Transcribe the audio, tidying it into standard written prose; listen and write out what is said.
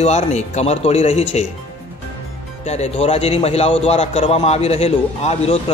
પરિવારની કમર તોડી રહી છે. ત્યારે ધોરાજીની મહિલાઓ દ્વારા કરવામાં આવી રહેલું આ વિરોધ.